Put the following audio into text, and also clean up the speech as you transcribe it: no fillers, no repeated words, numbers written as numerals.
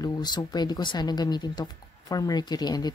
So, pwede ko sana gamitin to for Mercury and it